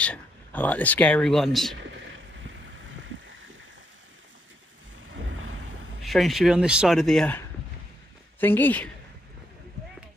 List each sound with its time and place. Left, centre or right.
0.0 s speech: centre
5.1 s a sound: right
6.0 s speech: centre